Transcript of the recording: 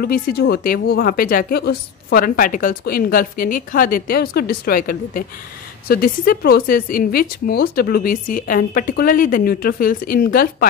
WBC जो होते हैं वो वहाँ पे जाके उस फॉरेन पार्टिकल्स को इनगल्फ यानी खा देते हैं और उसको डिस्ट्रॉय कर देते हैं। So this is a process in which most WBC and particularly the neutrophils engulf.